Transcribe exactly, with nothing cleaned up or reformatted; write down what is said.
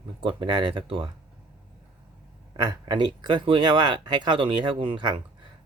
มันกดไม่ได้เลยสักตัว อ่ะ อันนี้ก็คุยง่ายว่าให้เข้าตรงนี้ถ้าคุณสั่ง